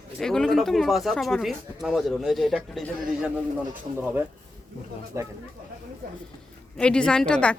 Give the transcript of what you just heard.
এগুলো কিন্তু সবার। নামাজের ওড়না। এই যে এটা একটা ডিজাইন, ডিজাইন কিন্তু অনেক সুন্দর হবে, দেখেন। এই ডিজাইনটা।